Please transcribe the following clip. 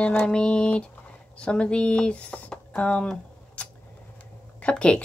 And I made some of these cupcakes.